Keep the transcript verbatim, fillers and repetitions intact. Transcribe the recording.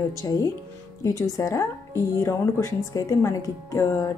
వచ్చాయి. ఇవి చూసారా, ఈ రౌండ్ కుషన్స్కి అయితే మనకి.